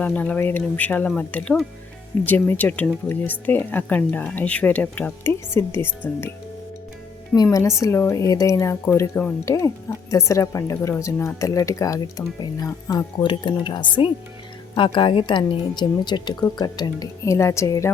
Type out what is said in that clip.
45 నిమిషాల మధ్యలో జమ్మి చెట్టును పూజిస్తే అఖండ ఐశ్వర్య ప్రాప్తి సిద్ధిస్తుంది. మీ మనసులో ఏదైనా కోరిక ఉంటే దసరా పండుగ రోజున తెల్లటి కాగితం పైన ఆ కోరికను రాసి ఆ కాగితాన్ని జమ్మి చెట్టుకు కట్టండి. ఇలా చేయడం.